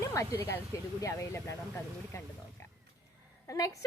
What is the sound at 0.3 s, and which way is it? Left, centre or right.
Speech, left.